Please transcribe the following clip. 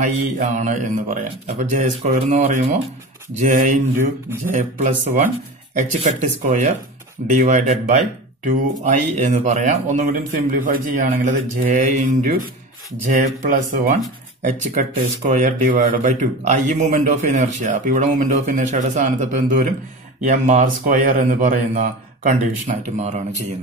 I ആണ് എന്ന് പറയാം. അപ്പൊ ജെ സ്ക്വയർ എന്ന് പറയുമ്പോൾ j into j plus one h cut square divided by 2 I എന്ന് പറയാം. ഒന്നും കൂടി സിംപ്ലിഫൈ ചെയ്യുകയാണെങ്കിൽ അത് j into j plus one h cut square divide by 2 I moment of inertia. അപ്പൊ ഇവിടെ മൊമെന്റ് ഓഫ് ഇനർഷ്യയുടെ സ്ഥാനത്ത് ഇപ്പൊ എന്ത് വരും? M R square എന്ന് പറയുന്ന കണ്ടീഷനായിട്ട് മാറുകയാണ് ചെയ്യുന്നത്.